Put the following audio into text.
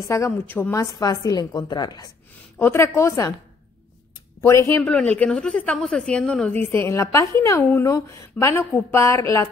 Haga mucho más fácil encontrarlas. Otra cosa, por ejemplo, en el que nosotros estamos haciendo nos dice, en la página 1 van a ocupar la